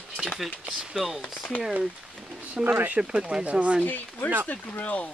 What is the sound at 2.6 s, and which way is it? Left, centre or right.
Speech, right.